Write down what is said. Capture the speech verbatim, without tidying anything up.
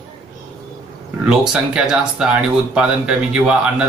लोकसंख्या जास्त आणि उत्पादन कमी किंवा अन्न.